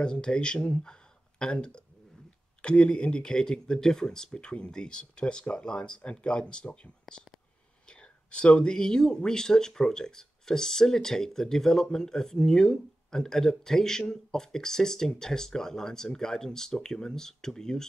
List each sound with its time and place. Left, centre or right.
0.0 s speech: centre